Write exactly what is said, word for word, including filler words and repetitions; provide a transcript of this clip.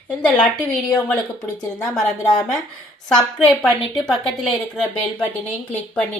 இந்த லட்டு வீடியோ உங்களுக்கு பிடிச்சிருந்தா மறந்துடாமல் சப்ஸ்கிரைப் பண்ணிவிட்டு பக்கத்தில் இருக்கிற பெல் பட்டனையும் கிளிக் பண்ணி.